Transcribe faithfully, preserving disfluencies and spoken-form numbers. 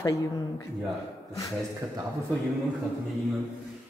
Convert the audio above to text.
Verjüngung. Ja, das heißt Kadaververjüngung hat mir jemand.